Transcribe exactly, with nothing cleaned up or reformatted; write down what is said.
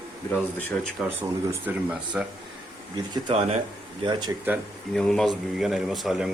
Biraz dışarı çıkarsa onu gösteririm ben size. Bir iki tane gerçekten inanılmaz büyüyen elma salyangoz.